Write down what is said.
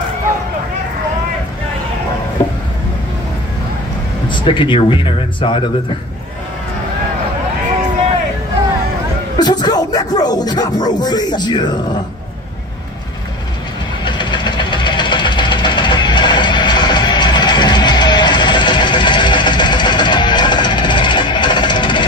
And sticking your wiener inside of it. This one's called Necrocoprophagia.